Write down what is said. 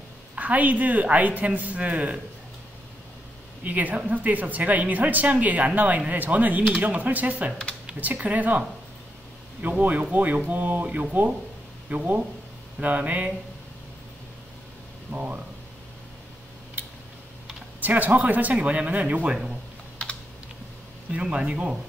Hide items 이게 선택돼 있어서 제가 이미 설치한 게 안 나와 있는데 저는 이미 이런 걸 설치했어요. 체크를 해서 요거, 요거, 요거, 요거, 요거, 그 다음에 뭐 제가 정확하게 설치한 게 뭐냐면은 요거예요. 요거. 이런 거 아니고.